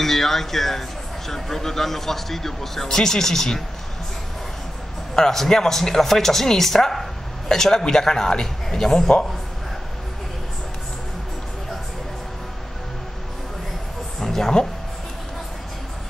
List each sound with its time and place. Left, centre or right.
0.0 s a man's voice: centre
5.2 s a man's voice: centre
14.2 s a sound: centre